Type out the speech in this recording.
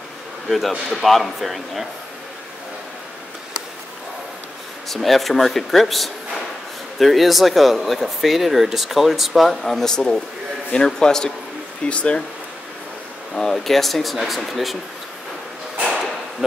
Or the bottom fairing there. Some aftermarket grips. There is like a faded or a discolored spot on this little inner plastic piece there. Gas tank's in excellent condition.